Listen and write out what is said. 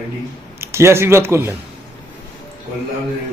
কি আশীর্বাদ করলেন? করলাম।